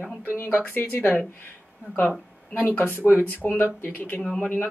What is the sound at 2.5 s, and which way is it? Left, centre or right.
Speech, left.